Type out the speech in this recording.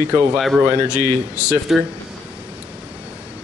Vibro Energy sifter.